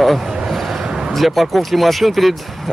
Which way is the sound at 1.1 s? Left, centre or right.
Centre.